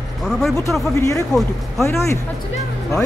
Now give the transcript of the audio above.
Arabayı bu tarafa bir yere koyduk. Hayır hayır. Hatırlıyor musun?